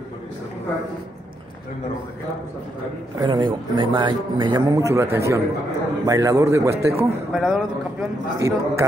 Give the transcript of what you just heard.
A ver, amigo, me llamó mucho la atención. Bailador de Huasteco. Bailador de campeón. Y